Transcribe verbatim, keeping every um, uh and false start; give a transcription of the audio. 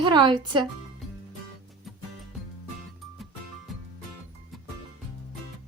Граються.